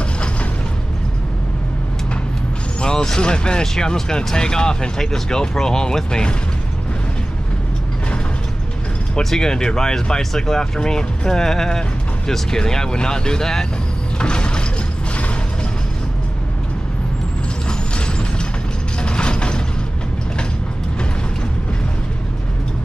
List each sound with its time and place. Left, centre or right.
2.8 s speech: centre
9.2 s speech: centre
14.1 s mechanisms: left
17.6 s mechanisms: left